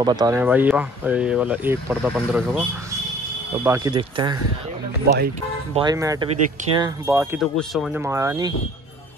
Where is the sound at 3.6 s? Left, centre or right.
Centre.